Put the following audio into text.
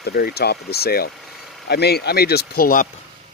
The very top of the sail. I may just pull up.